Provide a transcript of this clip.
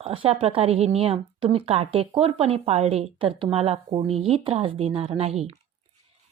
अशा प्रकारे हे नियम तुम्ही काटेकोरपणे पाळले तर तुम्हाला कोणीही त्रास देणार नाही.